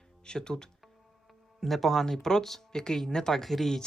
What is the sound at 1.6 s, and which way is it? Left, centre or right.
Speech, centre.